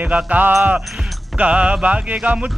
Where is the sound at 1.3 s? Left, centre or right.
Right.